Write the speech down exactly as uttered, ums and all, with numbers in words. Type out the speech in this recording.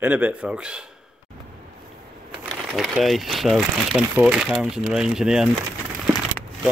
In a bit, folks. Okay, so I spent forty pounds in the range in the end. Got